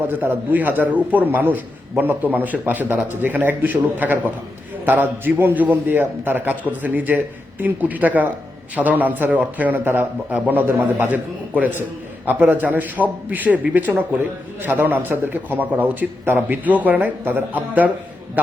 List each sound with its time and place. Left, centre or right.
0.1 s a man's voice: right